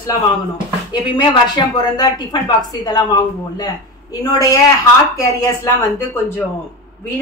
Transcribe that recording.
வாங்கணும். எப்பயுமே வருஷம் பிறந்தா டிஃபன் பாக்ஸ் இதெல்லாம் வாங்குவோம்ல. என்னுடைய ஹாட் கேரியர்ஸ்லாம் வந்து கொஞ்சம்.